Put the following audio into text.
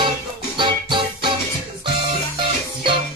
(no speech)